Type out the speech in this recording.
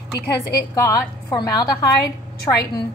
Because it got formaldehyde, Triton,